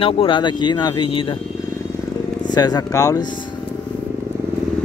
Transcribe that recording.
Inaugurada aqui na Avenida César Cals.